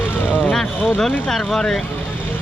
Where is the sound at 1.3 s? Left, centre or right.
Centre.